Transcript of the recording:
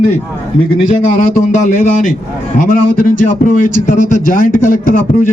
మీకు నిజంగా అర్హత ఉందా లేదా అని. అమరావతి నుంచి అప్రూవ్ ఇచ్చిన తర్వాత joint collector approve.